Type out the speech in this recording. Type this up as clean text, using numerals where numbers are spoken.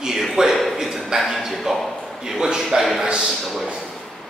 也会变成单晶结构，也会取代原来矽的位置。